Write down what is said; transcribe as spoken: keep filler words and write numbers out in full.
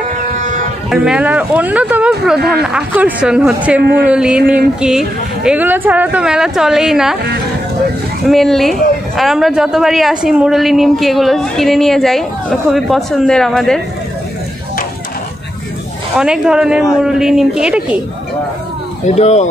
আর মেলার অন্যতম প্রধান আকর্ষণ হচ্ছে মুরলি, নিমকি। এগুলো ছাড়া তো মেলা চলেই না মেনলি। আর আমরা যতবারই আসি মুরলি, নিমকি এগুলো কিনে নিয়ে যাই, খুবই পছন্দের আমাদের। অনেক ধরনের মুরলি, নিমকি। এটা কি? এটা।